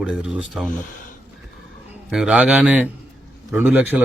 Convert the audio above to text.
కూడా ఎదురు చూస్తూ ఉన్నారు. మేము రాగానే 2 లక్షల.